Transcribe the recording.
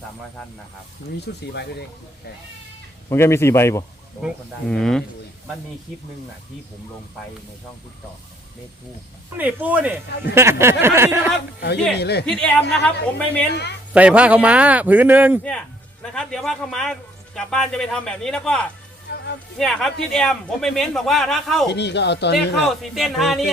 300 ท่านนะครับ มีชุด4ใบด้วยดิ มันแกมีสี่ใบป่ะ ลงคนได้ อืม มันมีคลิปหนึ่งอ่ะที่ผมลงไปในช่อง TikTok เลขธูป นี่ปูนี่นะครับนี่นะครับ เอาอยู่นี่เลย ทิดแอมนะครับ ผมไม่เม้น ใส่ผ้าขาวม้าผืนหนึ่ง เนี่ยนะครับ เดี๋ยวผ้าขาวม้ากลับบ้านจะไปทำแบบนี้แล้วก็ เนี่ยครับทิดแอม ผมไปเม้นบอกว่าถ้าเข้า ที่นี่ก็เอาตอนนี้ เลขเข้าสีเต้นห้านี้